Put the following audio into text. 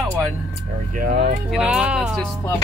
One. There we go. You know what? Let's just plop.